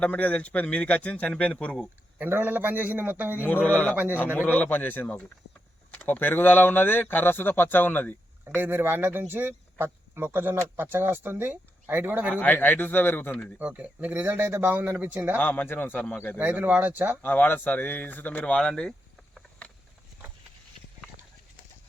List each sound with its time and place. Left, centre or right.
0.0 s speech: left
2.3 s a man's voice: right
4.4 s speech: left
8.4 s speech: right
12.4 s a man's voice: left
13.6 s speech: right
14.1 s a man's voice: right
15.4 s speech: left
16.0 s speech: left
16.4 s a man's voice: right
17.2 s speech: left; by 19.4 s centre